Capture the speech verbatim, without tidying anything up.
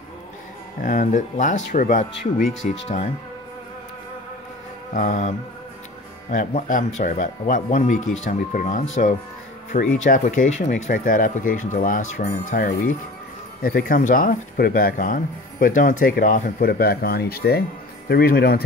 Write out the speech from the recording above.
And it lasts for about two weeks each time. Um, I'm sorry, about one week each time we put it on. So for each application, we expect that application to last for an entire week. If it comes off, put it back on, but don't take it off and put it back on each day. The reason we don't